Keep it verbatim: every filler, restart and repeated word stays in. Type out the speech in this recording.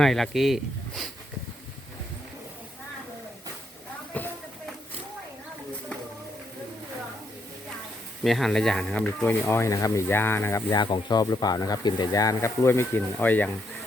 ไม่ลักกี้ มีอาหารหลายอย่างนะครับ มีกล้วยมีอ้อยนะครับ มีหญ้านะครับหญ้าของชอบหรือเปล่านะครับ กินแต่หญ้านะครับ กล้วยไม่กิน อ้อยยัง